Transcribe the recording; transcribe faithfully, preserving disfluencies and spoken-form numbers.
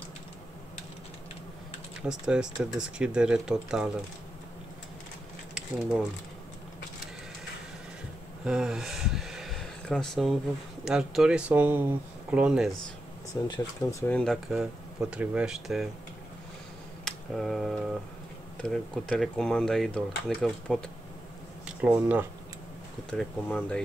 Asta este deschidere totală. Bun. Ca să aș dori să o clonez, să încercăm să vedem dacă potrivește uh, tele, cu telecomanda Idol, adică pot clona cu telecomanda.